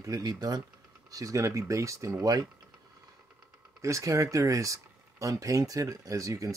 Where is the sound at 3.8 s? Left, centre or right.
Right.